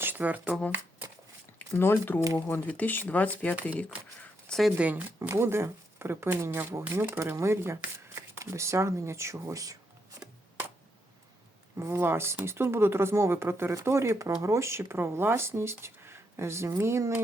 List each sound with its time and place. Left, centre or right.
0.0 s speech: right
1.8 s speech: left
4.4 s a sound: centre
4.8 s speech: right
5.3 s speech: right
11.8 s speech: right